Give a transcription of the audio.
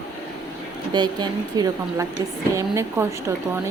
দেখেন কীরকম লাগতেছে, এমনি কষ্ট তো অনেক।